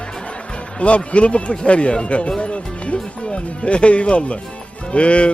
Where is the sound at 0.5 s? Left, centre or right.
Left.